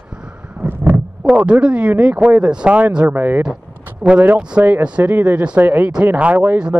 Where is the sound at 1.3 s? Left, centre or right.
Right.